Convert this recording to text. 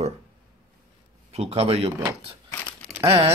to cover your belt. And